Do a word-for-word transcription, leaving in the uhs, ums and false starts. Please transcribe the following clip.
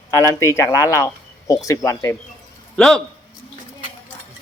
การันตีจากร้านเรา หกสิบ วันเต็ม เริ่ม